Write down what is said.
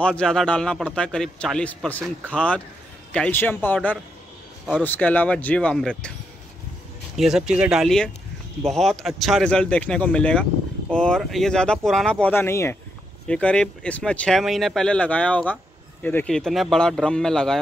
बहुत ज़्यादा डालना पड़ता है, करीब 40% खाद, कैल्शियम पाउडर और उसके अलावा जीवामृत, ये सब चीज़ें डालिए, बहुत अच्छा रिज़ल्ट देखने को मिलेगा। और ये ज़्यादा पुराना पौधा नहीं है, ये करीब इसमें 6 महीने पहले लगाया होगा। ये देखिए इतने बड़ा ड्रम में लगाया।